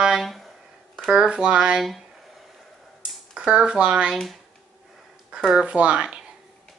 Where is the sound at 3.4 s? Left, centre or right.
Right.